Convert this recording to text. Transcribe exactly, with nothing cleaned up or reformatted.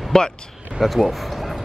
But that's Wolf.